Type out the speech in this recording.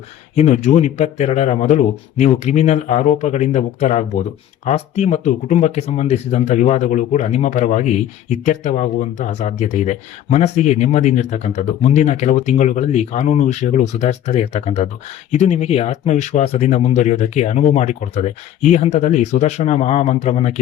ಇನ್ನು ಜೂನ್ 22ರ ಮೊದಲು ನೀವು ಕ್ರಿಮಿನಲ್ ಆರೋಪಗಳಿಂದ ಮುಕ್ತರಾಗಬಹುದು. ಆಸ್ತಿ ಮತ್ತು ಕುಟುಂಬಕ್ಕೆ ಸಂಬಂಧಿಸಿದಂಥ ವಿವಾದಗಳು ಕೂಡ ನಿಮ್ಮ ಪರವಾಗಿ ಇತ್ಯರ್ಥವಾಗುವಂತಹ ಸಾಧ್ಯತೆ ಇದೆ. ಮನಸ್ಸಿಗೆ ನೆಮ್ಮದಿ ನೀಡ್ತಕ್ಕಂಥದ್ದು. ಮುಂದಿನ ಕೆಲವು ತಿಂಗಳುಗಳಲ್ಲಿ ಕಾನೂನು ವಿಷಯಗಳು ಸುಧಾರಿಸ್ತಲೇ ಇರ್ತಕ್ಕಂಥದ್ದು. ಇದು ನಿಮಗೆ ಆತ್ಮವಿಶ್ವಾಸದಿಂದ ಮುಂದುವರಿಯೋದಕ್ಕೆ ಅನುವು ಮಾಡಿಕೊಡ್ತದೆ. ಈ ಹಂತದಲ್ಲಿ ಸುದರ್ಶನ ಮಹಾಮಂತ್ರವನ್ನು.